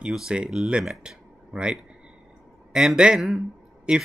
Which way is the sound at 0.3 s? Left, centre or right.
Centre.